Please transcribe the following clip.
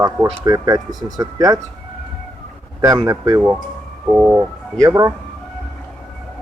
Коштує 5,85. Темне пиво по євро.